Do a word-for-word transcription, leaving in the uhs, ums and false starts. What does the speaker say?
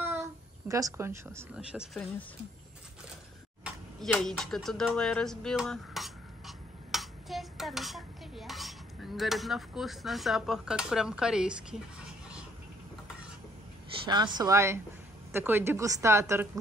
Газ кончился, но сейчас принесу. Яичко туда Лай разбила. Говорит, на вкус, на запах, как прям корейский. Сейчас Лай такой дегустатор.